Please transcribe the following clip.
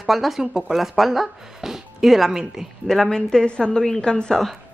Espalda sí un poco, la espalda y de la mente. De la mente estando bien cansada.